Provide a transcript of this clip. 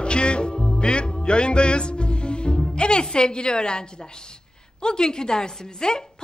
2, 1, yayındayız. Evet sevgili öğrenciler. Bugünkü dersimize